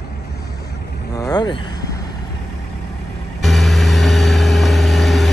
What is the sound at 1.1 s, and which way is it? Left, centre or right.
Speech, centre.